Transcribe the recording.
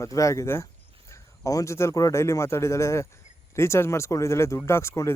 ಮದುವೆ ಆಗಿದೆ. ಅವನ ಜೊತೆಲಿ ಕೂಡ ಡೈಲಿ ಮಾತಾಡಿದ್ದಾಳೆ, ರೀಚಾರ್ಜ್ ಮಾಡಿಸ್ಕೊಂಡಿದ್ದಾಳೆ, ದುಡ್ಡು ಹಾಕ್ಸ್ಕೊಂಡಿದ್ದಾಳೆ.